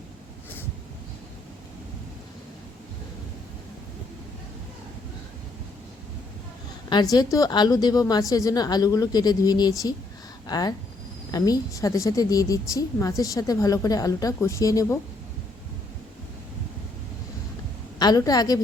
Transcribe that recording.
আর যেহেতু আলু দেবো মাছের জন্য আলুগুলো কেটে ধুয়ে নিয়েছি, আর আমি সাথে সাথে দিয়ে দিচ্ছি। মাছের সাথে ভালো করে আলুটা কষিয়ে নেব। আলুটা আগে।